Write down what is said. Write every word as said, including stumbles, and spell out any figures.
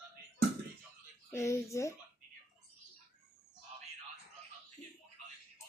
এই যে।